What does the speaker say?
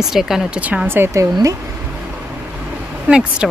Mistake అని వచ్చే chance అయితే ఉంది. నెక్స్ట్.